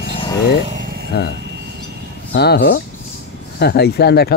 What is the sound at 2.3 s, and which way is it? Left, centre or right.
Speech, left.